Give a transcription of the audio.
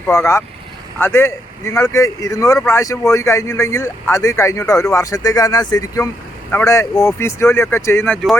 പോകാം. അത് നിങ്ങൾക്ക് 200 പ്രാവശ്യം പോയി കഴിഞ്ഞിട്ടുണ്ടെങ്കിൽ അത് കഴിഞ്ഞിട്ടോ. ഒരു വർഷത്തേക്ക് തന്നെ ശരിക്കും നമ്മുടെ ഓഫീസ് ജോലിയൊക്കെ ചെയ്യുന്ന.